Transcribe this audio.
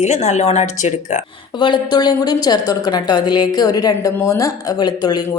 നല്ലോണം അടിച്ചെടുക്കുക. വെളുത്തുള്ളിയും കൂടിയും ചേർത്ത് കൊടുക്കണം കേട്ടോ. അതിലേക്ക് ഒരു 2-3 വെളുത്തുള്ളിയും കൂടി.